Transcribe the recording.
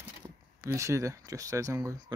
Bir şey də göstərəcəm, qoy.